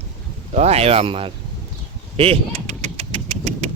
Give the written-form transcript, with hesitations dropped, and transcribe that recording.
તો આવ્યા માર હે.